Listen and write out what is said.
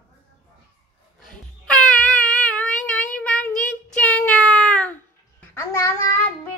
Lollipop দিচ্ছে না। আমি আমার।